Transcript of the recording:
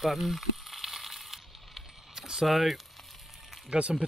Button. So, got some